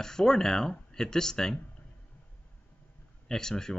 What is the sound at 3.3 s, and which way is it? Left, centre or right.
Speech, centre.